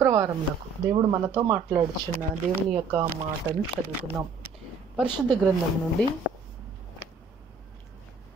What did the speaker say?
శుక్రవారంనకు దేవుడు మనతో మాట్లాడుచున్న దేవుని యొక్క మాటను చదువుకుందాం. పరిశుద్ధ గ్రంథం నుండి.